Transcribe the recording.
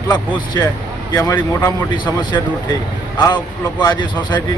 એટલા ખુશ છે કે અમારી મોટા મોટી સમસ્યા દૂર થઈ. આ લોકો આજે સોસાયટી.